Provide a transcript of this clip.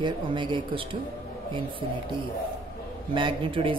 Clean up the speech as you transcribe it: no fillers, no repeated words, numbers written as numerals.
Here omega equals to infinity. Magnitude is